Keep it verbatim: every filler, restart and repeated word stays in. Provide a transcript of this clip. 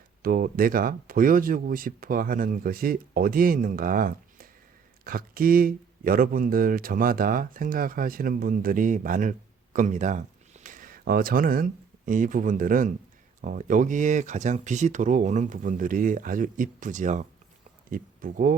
또 내가 보여주고 싶어 하는 것이 어디에 있는가, 각기 여러분들 저마다 생각하시는 분들이 많을 겁니다. 어, 저는 이 부분들은 어, 여기에 가장 빛이 들어오는 부분들이 아주 이쁘죠. 이쁘고.